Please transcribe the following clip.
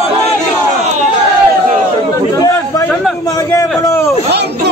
भाई तुम आगे बढ़ो।